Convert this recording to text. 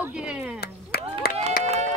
Logan.